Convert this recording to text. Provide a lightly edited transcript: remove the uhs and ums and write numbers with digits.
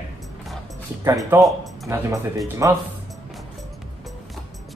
しっかりとなじませていきます。